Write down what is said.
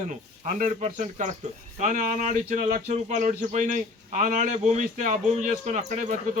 100% correct. కానీ ఆనాడు ఇచ్చిన 1,00,000 రూపాయలు ఒడిచిపోయినాయి. ఆనాడే భూమి ఇస్తే ఆ భూమి చేసుకుని అక్కడే బతుకుతూ.